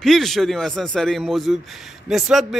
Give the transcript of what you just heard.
پیر شدیم اصلاً سر این موضوع. نسبت به.